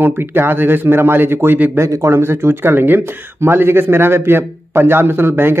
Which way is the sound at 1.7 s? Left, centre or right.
Right.